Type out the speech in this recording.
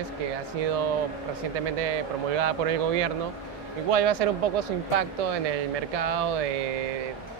Que ha sido recientemente promulgada por el gobierno. Igual va a ser un poco su impacto en el mercado de